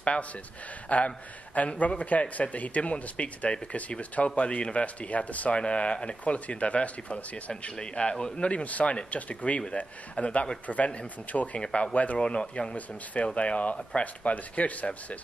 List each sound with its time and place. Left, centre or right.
0.0 s speech: left
12.7 s speech: left
14.3 s speech: left